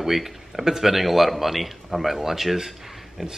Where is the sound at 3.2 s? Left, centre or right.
Right.